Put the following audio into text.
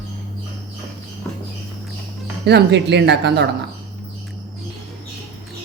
ഇനി നമുക്ക് ഇഡ്ഡലി ഉണ്ടാക്കാൻ തുടങ്ങാം.